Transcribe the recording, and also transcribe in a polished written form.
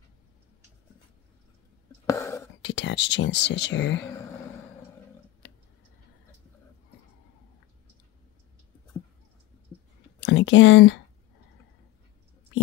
Detached chain stitch here. And again,